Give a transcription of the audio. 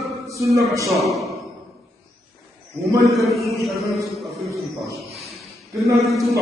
سلم 10، هما اللي كانوا في 2018. كنا كيتوضع.